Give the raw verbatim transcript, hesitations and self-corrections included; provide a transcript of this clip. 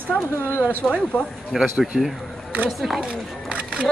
À la soirée ou pas? Il reste qui? Il reste qui?